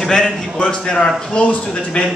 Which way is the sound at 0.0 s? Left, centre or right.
Centre.